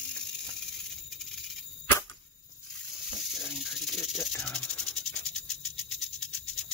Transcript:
That got him pretty good that time.